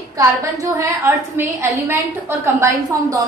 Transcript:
Carbon जो है अर्थ में एलिमेंट और कंबाइंड फॉर्म दोनों।